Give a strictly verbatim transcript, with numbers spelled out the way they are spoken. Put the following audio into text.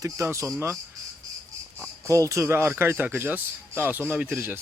Taktıktan sonra koltuğu ve arkayı takacağız. Daha sonra bitireceğiz.